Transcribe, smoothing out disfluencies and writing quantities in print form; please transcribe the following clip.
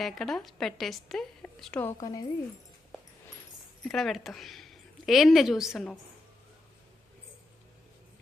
ఇక్కడ పెట్టేస్తే స్టోక్ అనేది ఇక్కడ పెడతాం. ఏంది చూస్తున్నావు?